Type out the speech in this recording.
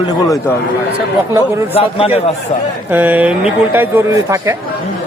Nipple হইতে হবে। আচ্ছা, বকনা গরুর জাত মানে বাচ্চা। নিপুলটাই জরুরি থাকে।